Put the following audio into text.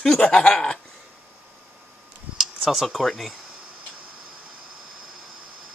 It's also Courtney.